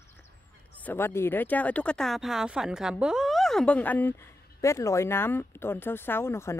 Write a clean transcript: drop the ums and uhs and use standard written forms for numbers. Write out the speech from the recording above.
สวัสดีเด้อจ้า ตุ๊กตาพาฝันค่ะ เบิ่งอันเป็ดลอยน้ำตอนเช้าๆ เนาะค่ะ